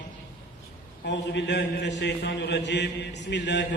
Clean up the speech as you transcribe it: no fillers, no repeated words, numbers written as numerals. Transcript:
Euzu billahi mineşşeytanirracim. Bismillahirrahmanirrahim.